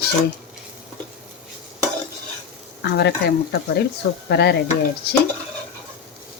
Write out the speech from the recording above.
அவரைக்காய் முட்டை பொரியல் சூப்பராக ரெடி ஆயிடுச்சு.